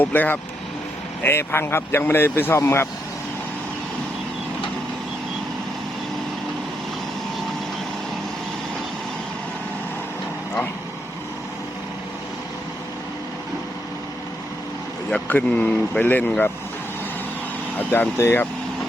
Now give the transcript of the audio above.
เลยครับ แอร์พังครับยังไม่ได้ไปซ่อมครับ เอา อยากขึ้นไปเล่นกับ อาจารย์เจครับ